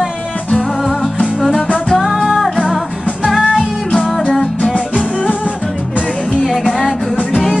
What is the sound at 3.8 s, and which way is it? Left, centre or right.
Music, left.